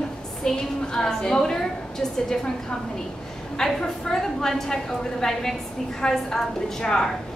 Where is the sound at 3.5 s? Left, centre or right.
Centre.